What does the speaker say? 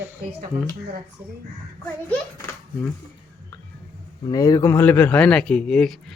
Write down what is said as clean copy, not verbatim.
মানে এরকম হলে ফের হয় নাকি?